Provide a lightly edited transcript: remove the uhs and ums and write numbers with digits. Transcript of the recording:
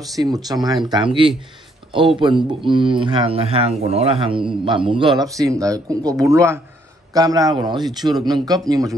Sim 128 GB. Open hàng hàng của nó là hàng bản 4G lắp sim đấy, cũng có 4 loa. Camera của nó thì chưa được nâng cấp nhưng mà chúng.